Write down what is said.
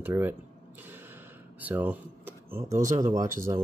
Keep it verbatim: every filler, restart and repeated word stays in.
Through it. So, well, those are the watches I